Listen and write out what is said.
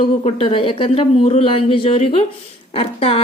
ಕೊಟ್ಟಾರ. ಯಾಕಂದ್ರೆ ಮೂರು ಲ್ಯಾಂಗ್ವೇಜ್ ಅವರಿಗೂ ಅರ್ಥ.